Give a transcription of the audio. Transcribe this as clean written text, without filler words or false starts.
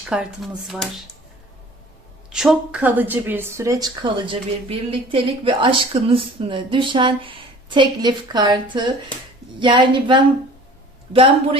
Kartımız var. Çok kalıcı bir süreç, kalıcı bir birliktelik ve aşkın üstüne düşen teklif kartı. Yani ben buraya